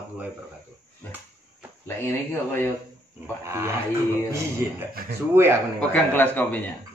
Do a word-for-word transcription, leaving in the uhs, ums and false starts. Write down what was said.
Warahmatullahi wabarakatuh. Lek ngene iki kok kaya Pak Kiai. Iya, suwe aku nih. Pegang gelas kopinya.